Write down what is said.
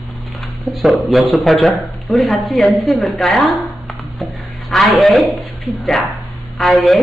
그래서 연습하자. 우리 같이 연습해 볼까요? I ate pizza. I ate.